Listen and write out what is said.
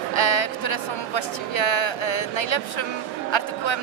Które są właściwie najlepszym artykułem.